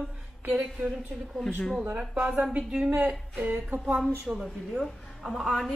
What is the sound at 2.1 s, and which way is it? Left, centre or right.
Speech, right.